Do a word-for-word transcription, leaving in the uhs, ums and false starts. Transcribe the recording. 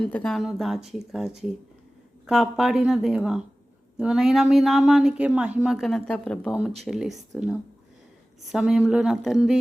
ఎంతగానో దాచి కాచి కాపాడిన దేవా, నైనా మీ నామానికే మహిమ, ఘనత, ప్రభావం చెల్లిస్తున్నాం. సమయంలో నా తండ్రి.